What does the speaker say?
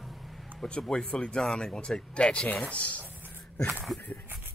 But your boy Philly Dom ain't gonna take that chance.